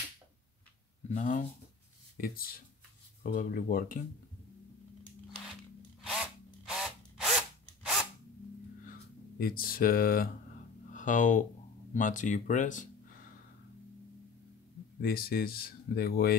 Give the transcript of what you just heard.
Now it's probably working. It's how much you press. This is the way.